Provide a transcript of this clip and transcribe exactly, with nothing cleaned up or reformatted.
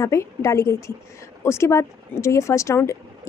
पे डाली गई थी। उसके बाद जो ये फर्स्ट राउंड।